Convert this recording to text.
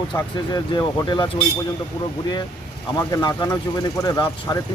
সাকসেসের যে হোটেল আছে ওই পর্যন্ত পুরো ঘুরিয়ে আমাকে নাকানো চুবানি করে রাত 3:30।